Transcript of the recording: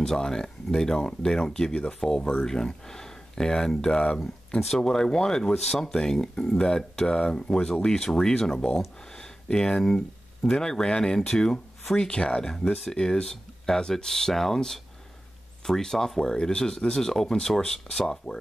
On it. They don't give you the full version. And so what I wanted was something that was at least reasonable. And then I ran into FreeCAD. This is, as it sounds, free software. This is open source software.